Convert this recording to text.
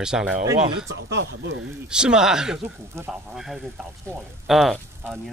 上来，哇！你能找到很不容易，是吗？有时候谷歌导航它有点导错了。啊，你。